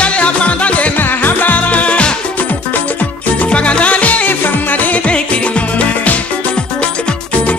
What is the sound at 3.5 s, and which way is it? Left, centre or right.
Music, left.